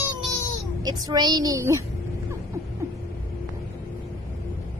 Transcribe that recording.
It's raining.